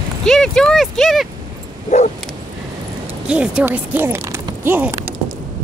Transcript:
Get it, Doris, get it. Get it, Doris, get it. Get it.